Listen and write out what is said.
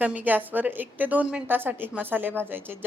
कमी गॅसवर 1 ते 2 मिनिटासाठी मसाले भाजायचे.